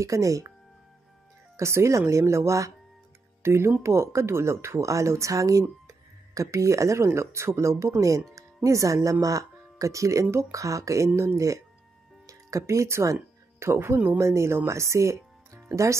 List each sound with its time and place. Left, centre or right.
0.0 s speech: right
1.6 s speech: right
3.4 s speech: right
12.3 s music: right
13.7 s speech: right
14.1 s speech: right